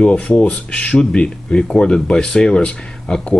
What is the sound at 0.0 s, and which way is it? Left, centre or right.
Speech, left.